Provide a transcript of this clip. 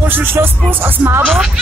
Schlossbus aus Marburg.